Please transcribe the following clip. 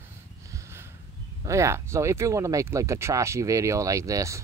Oh yeah, so if you're going to make like a trashy video like this,